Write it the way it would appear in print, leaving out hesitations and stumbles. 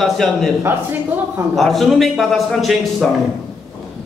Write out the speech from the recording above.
Ասյալներ։ Հարցրեք ով է խանգարում։ Հարցնում ենք, պատասխան չենք ստանում։